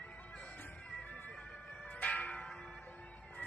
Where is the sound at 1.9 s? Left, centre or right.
Left.